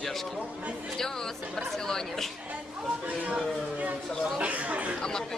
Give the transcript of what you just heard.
Ждем вас в Барселоне.